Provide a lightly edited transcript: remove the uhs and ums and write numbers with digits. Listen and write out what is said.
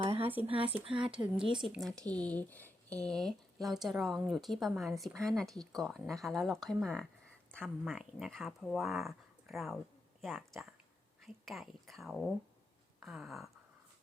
155 15ถึง20 นาที เราจะลองอยู่ที่ประมาณ 15 นาทีก่อนนะคะ แล้วเราค่อยมาทำใหม่นะคะ เพราะว่าเราอยากจะ ให้ไก่เขา